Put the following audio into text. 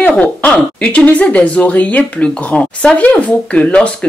Numéro 1. Utilisez des oreillers plus grands. Saviez-vous que lorsque